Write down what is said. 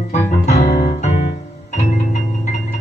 (no speech)